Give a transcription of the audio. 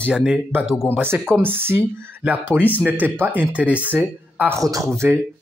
Vianney Badogomba. C'est comme si la police n'était pas intéressée à retrouver.